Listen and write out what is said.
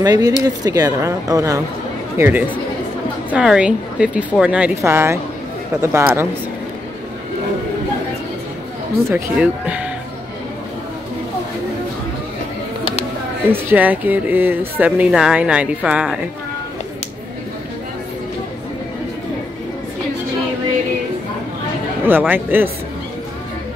Maybe it is together. Oh no. Here it is. Sorry, $54.95 for the bottoms. Those are cute. This jacket is $79.95. Excuse me, ladies. Oh, I like this.